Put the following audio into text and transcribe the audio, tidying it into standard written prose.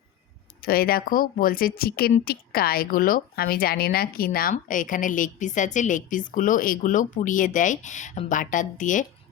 তো এই দেখো বলছে চিকেন টিক্কা, এগুলো আমি জানি না কি নাম। এখানে লেগ পিস আছে, লেগ পিসগুলো এগুলো পুড়িয়ে দেয় বাটার দিয়ে।